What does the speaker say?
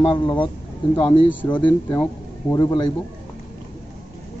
আমাৰ লগত, কিন্তু আমি চিৰদিন তেওঁক সোঁৱৰিব লাগিব।